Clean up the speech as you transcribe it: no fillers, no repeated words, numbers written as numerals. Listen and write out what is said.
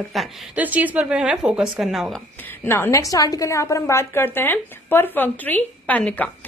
सकता है, तो इस चीज पर भी हमें फोकस करना होगा। Now next article यहाँ पर हम बात करते हैं परफंक्टरी पैनिका।